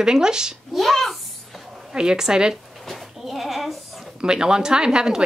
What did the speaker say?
Of English? Yes! Are you excited? Yes. Been waiting a long time, haven't we?